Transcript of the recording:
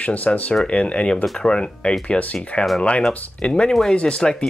sensor in any of the current APS-C Canon lineups. In many ways, it's like the